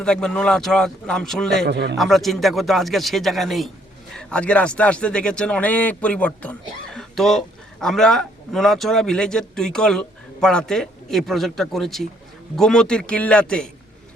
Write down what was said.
দেখবেন নোনাছড়া নাম শুনলে আমরা চিন্তা করতাম, আজকে সে জায়গা নেই। আজকে রাস্তা আসতে দেখেছেন অনেক পরিবর্তন। তো আমরা নোনাছড়া ভিলেজের টুইকল পাড়াতে এই প্রজেক্টটা করেছি। গোমতীর কিল্লাতে।